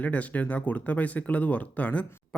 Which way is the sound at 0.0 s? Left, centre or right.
Left.